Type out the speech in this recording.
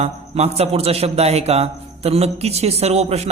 मागचा पुढचा शब्द आहे का? तर नक्कीच हे सर्व प्रश्न.